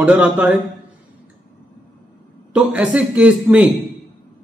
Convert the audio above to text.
Order आता है। तो ऐसे केस में।